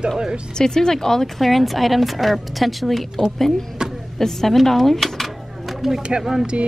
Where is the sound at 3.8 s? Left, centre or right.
Right.